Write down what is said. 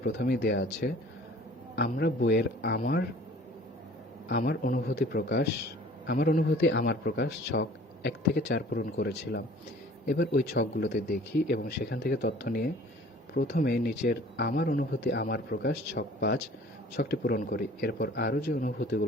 প্রথমেই দেয়া আছে, আমরা বইয়ের আমার আমার অনুভূতি প্রকাশ, আমার অনুভূতি আমার প্রকাশ ছক 1 থেকে 4 পূরণ করেছিলাম। এবার ওই ছকগুলোতে দেখি এবং সেখান থেকে তথ্য নিয়ে প্রথমে নিচের আমার অনুভূতি আমার প্রকাশ ছক 5 ছকটি পূরণ করি। এরপর আরও যে অনুভূতিগুলো।